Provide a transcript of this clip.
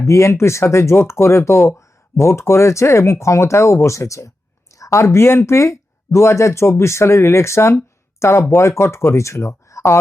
বিএনপির সাথে জোট করে তো ভোট করেছে এবং ক্ষমতায়ও বসেছে। আর বিএনপি 2024 সালের ইলেকশন তারা বয়কট করেছিল।